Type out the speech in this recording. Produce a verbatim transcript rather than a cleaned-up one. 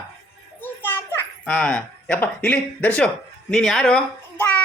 ಹಾಂ ಯಪ್ಪ, ಇಲ್ಲಿ ದರ್ಶು, ನೀನು ಯಾರು?